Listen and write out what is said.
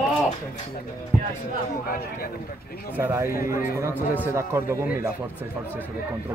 Sarai, non so se sei d'accordo con me, la forza solo contro.